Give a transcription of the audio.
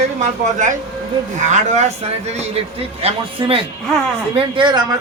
মাল পাওয়া যায়, hardware, sanitary, electric, এমন সিমেন্ট। হ্যাঁ। সিমেন্টের আমার।